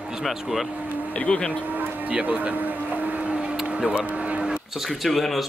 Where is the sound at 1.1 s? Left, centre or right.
Left.